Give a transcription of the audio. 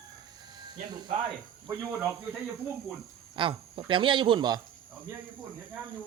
เฮียนลูกชายบ่อยู่ดอกอยู่ชัยภูมิพุ่น เอ้าแปลเมียอยู่พุ่นบ่ เอาเมียอยู่พุ่นเฮ็ดงานอยู่